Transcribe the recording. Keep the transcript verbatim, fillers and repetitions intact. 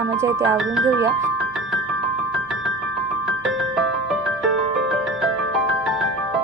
कामाचे आहे ते आवरून घेऊया.